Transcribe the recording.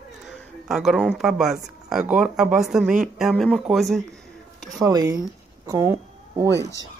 Agora vamos para a base. Agora a base também é a mesma coisa que eu falei com o End.